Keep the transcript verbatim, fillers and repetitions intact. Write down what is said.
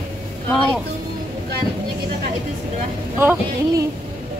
Mau. Kalau itu bukan punya kita, Kak, itu sebelah. Oh, ini.